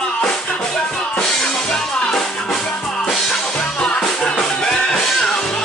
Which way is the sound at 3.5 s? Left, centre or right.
Left.